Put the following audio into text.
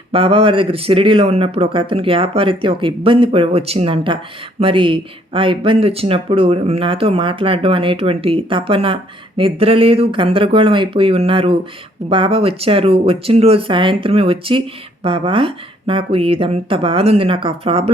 బాబావారి దగ్గర షిరిడీలో ఉన్నప్పుడు ఒక అతనికి వ్యాపారరీత్యా ఒక ఇబ్బంది వచ్చిందంట. మరి ఆ ఇబ్బంది వచ్చినప్పుడు నాతో మాట్లాడడం అనేటువంటి తపన, నిద్ర లేదు, గందరగోళం అయిపోయి ఉన్నారు. బాబా వచ్చారు. వచ్చిన రోజు సాయంత్రమే వచ్చి, బాబా నాకు ఇదంత బాధ ఉంది, నాకు ఆ ప్రాబ్లం.